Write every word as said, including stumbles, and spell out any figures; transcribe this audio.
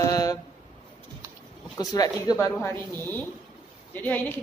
Muka surat tiga baru hari ini. Jadi hari ini kita